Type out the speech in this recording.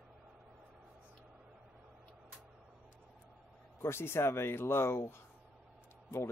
Of course, these have a low voltage.